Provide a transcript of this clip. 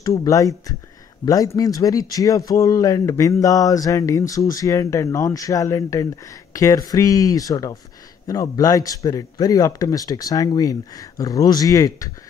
To blithe. Blithe means very cheerful and bindas and insouciant and nonchalant and carefree sort of, you know, blithe spirit, very optimistic, sanguine, roseate.